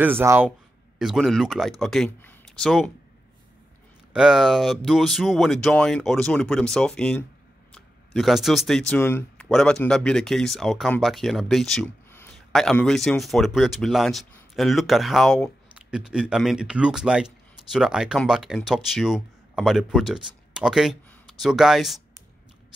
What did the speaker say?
This is how it's going to look like. Okay, so those who want to join or those who want to put themselves in, you can still stay tuned. Whatever thing that be the case, I'll come back here and update you. I am waiting for the project to be launched and look at how it looks like, so that I come back and talk to you about the project. Okay, so guys,